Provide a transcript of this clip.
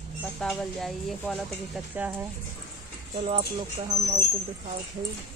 बतावल जाई। एक वाला तो भी कच्चा है। चलो आप लोग का हम और कुछ दिखावत है।